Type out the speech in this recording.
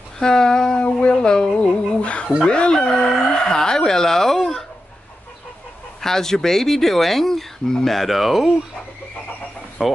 Willow. Willow. Hi, Willow. How's your baby doing? Meadow. Oh,